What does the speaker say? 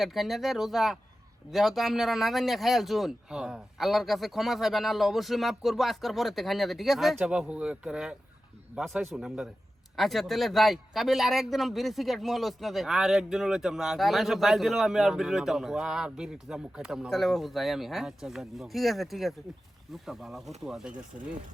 খাইনা দে রোজা যেহেতু আপনারা না জানিয়া খাইয়ালছুন, আল্লাহর কাছে ক্ষমা চাইবেন, আল্লাহ অবশ্যই মাফ করবো। আজকের পরে তে খাইনা দে, ঠিক আছে? আচ্ছা বাবু, করে বাসাইছুন আমরারে। আচ্ছা তাহলে যাই কাবিল, আর একদিন আমি বিড়ি সিগারেট মহল না দে। আর একদিনও লইতাম না, মানুষ তাহলে রোজা বাইল দিলেও আমি আর বিড়ি লইতাম না। আর বিড়িটা মুখ খাইতাম না। তাহলে বাবু যাই আমি, হ্যাঁ। আচ্ছা যান বাবু। ঠিক আছে, ঠিক আছে। লোকটা ভালো হতো আদে গেছে রে।